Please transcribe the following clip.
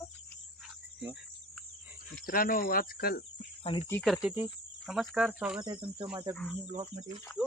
मित्रांनो, आजकाल आणि ती करते ती. नमस्कार, स्वागत आहे तुमचं माझ्या मिनी ब्लॉगमध्ये.